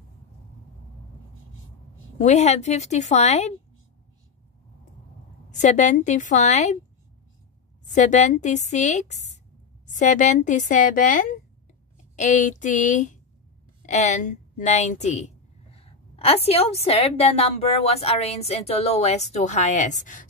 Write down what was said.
We have 55, 75, 76, 77, 80, and 90. As you observe, the number was arranged into lowest to highest.